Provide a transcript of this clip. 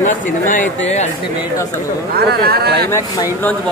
Cinema అయితే ultimate అసలు. Climax mind లోంచి.